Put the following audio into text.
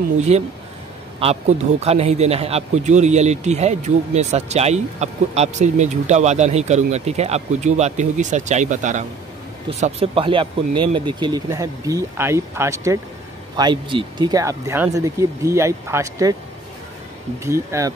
मुझे आपको धोखा नहीं देना है, आपको जो रियलिटी है, जो मैं सच्चाई आपको, आपसे मैं झूठा वादा नहीं करूंगा, ठीक है। आपको जो बातें होगी सच्चाई बता रहा हूँ। तो सबसे पहले आपको नेम में देखिए लिखना है VI Fasted 5G, ठीक है। आप ध्यान से देखिए, VI Fasted V।